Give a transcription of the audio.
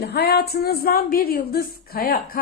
Hayatınızdan bir yıldız.